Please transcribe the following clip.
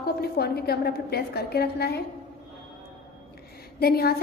आपको अपने फ़ोन के कैमरा पर प्रेस करके रखना है। Then यहाँ से।